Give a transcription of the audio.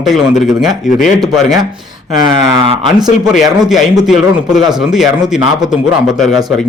முட்டைகள் வந்திருக்குதுங்க. இது ரேட்டு பாருங்க. அன்சல்பர் 257 ரூபா 30 காசுலேருந்து 249 ரூபா 56 காசு வரைக்கும்.